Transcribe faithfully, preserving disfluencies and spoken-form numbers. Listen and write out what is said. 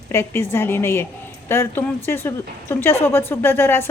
Practice झाली नाही आहे. तर तुमचे सु तुमच्यासोबतसुद्धा जर असं.